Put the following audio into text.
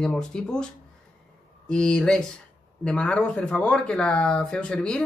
De molts tipus. I res, demanar-vos per favor que la feu servir.